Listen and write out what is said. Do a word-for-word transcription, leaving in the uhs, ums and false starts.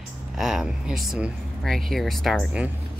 Um, here's some right here starting.